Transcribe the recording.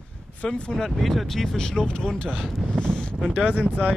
500 Meter tiefe Schlucht runter. Und da sind Seile.